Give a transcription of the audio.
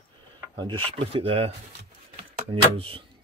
and just split it there and use